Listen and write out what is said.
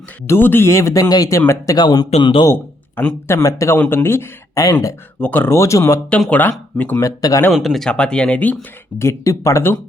దూది ఏ విధంగా అయితే మెత్తగా ఉంటుందో అంత మెత్తగా ఉంటుంది. అండ్ ఒక రోజు మొత్తం కూడా మీకు మెత్తగానే ఉంటుంది చపాతీ అనేది, గట్టి పడదు.